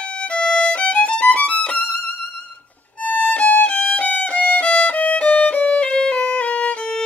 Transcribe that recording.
(no speech)